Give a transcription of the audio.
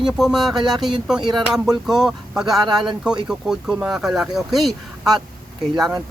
Niyo po mga kalaki, yun po ang irarambol ko, pag-aaralan ko, i-code ko mga kalaki. Okay? At kailangan po